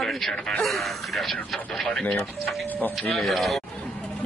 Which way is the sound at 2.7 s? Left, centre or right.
Left.